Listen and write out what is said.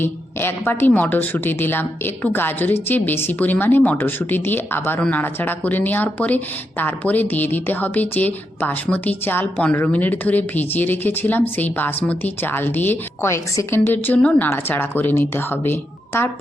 এক বাটি মটরশুঁটি দিলাম। একটু গাজরের চেয়ে বেশি পরিমাণে মটরশুঁটি দিয়ে আবারও নাড়াচাড়া করে নেওয়ার পরে তারপরে দিয়ে দিতে হবে যে বাসমতি চাল 15 মিনিট ধরে ভিজিয়ে রেখেছিলাম, সেই বাসমতি চাল দিয়ে কয়েক সেকেন্ডের জন্য নাড়াচাড়া করে নিতে হবে। তারপর।